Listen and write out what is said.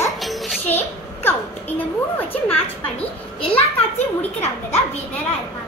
Shape, count இந்த மூணு வச்சு மேட்ச் பண்ணி எல்லா கார்ட்ஸையும் முடிக்கிறவங்க தான் வின்னராக இருப்பாங்க.